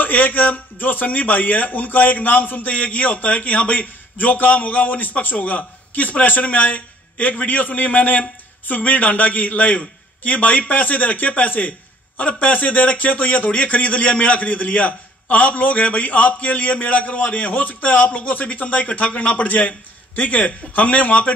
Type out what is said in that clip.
एक जो सन्नी भाई है उनका एक नाम सुनते ही एक ये होता है कि हाँ भाई जो काम होगा वो निष्पक्ष होगा। किस प्रेशर में आए? एक वीडियो सुनी मैंने सुखबीर ढांडा की लाइव कि भाई पैसे दे रखे, पैसे, अरे पैसे दे रखे तो ये थोड़ी है खरीद लिया, मेला खरीद लिया। आप लोग हैं भाई, आपके लिए मेला करवा रहे हैं, हो सकता है आप लोगों से भी चंदा इकट्ठा करना पड़ जाए, ठीक है। हमने वहां पे।